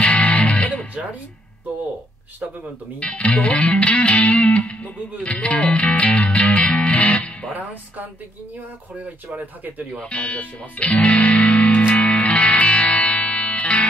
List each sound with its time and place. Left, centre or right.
0.0 s music: left
3.0 s music: left
7.5 s speech: right
10.0 s speech: left
11.9 s music: left